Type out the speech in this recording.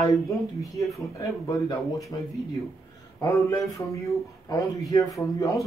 I want to hear from everybody that watch my video. I want to learn from you. I want to hear from you. I want to